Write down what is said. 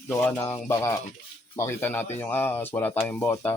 Gawa ng baka makita natin yung ahas, wala tayong bota.